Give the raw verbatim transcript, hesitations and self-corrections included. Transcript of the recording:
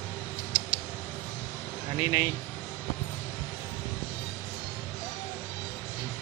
हनी नहीं।